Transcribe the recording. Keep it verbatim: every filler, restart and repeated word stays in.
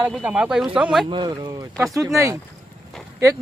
તમારું કોઈ એવું સમ હોય? કશું જ નહીં. એક.